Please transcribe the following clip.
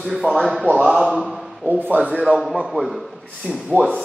Falar empolado ou fazer alguma coisa. Se você